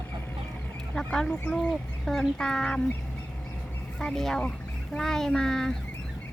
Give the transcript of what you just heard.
แล้วก็ลูกๆเดินตาม ตาเดียวไล่มา